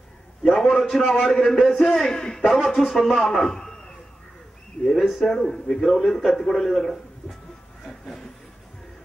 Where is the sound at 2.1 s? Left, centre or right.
Centre.